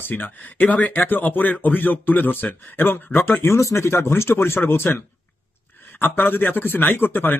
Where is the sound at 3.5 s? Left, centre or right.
Left.